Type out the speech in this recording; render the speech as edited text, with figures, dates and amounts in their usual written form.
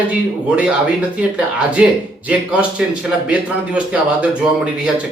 હજી હોળી આવી નથી, એટલે આજે જે કસ છે, છેલ્લા 2-3 દિવસથી આ વાદળ જોવા મળી રહ્યા છે.